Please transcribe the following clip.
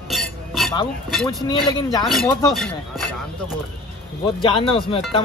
बाबू पूंछ नहीं है लेकिन जान बहुत है उसमें। जान तो बहुत, बहुत जान है उसमें, इतना।